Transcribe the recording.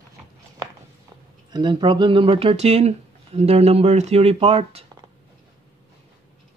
And then problem number 13, under number theory part.